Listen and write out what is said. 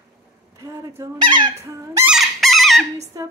Patagonian cunt. Can you stop?